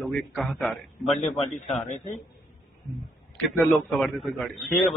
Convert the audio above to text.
लोग ये कहाँ से आ रहे हैं? बर्थडे पार्टी से आ रहे थे। कितने लोग सवार थे सर गाड़ी में? 6।